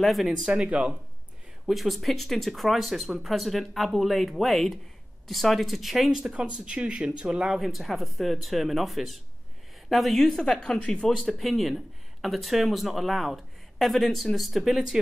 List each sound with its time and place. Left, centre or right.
0.0 s speech: centre
0.5 s speech: right
1.7 s speech: centre
6.3 s speech: right
7.4 s speech: centre
11.1 s speech: centre